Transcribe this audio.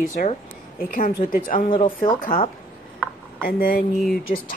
It comes with its own little fill cup, and then you just